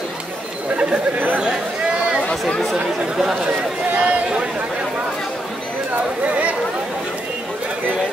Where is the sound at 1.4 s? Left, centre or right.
Centre.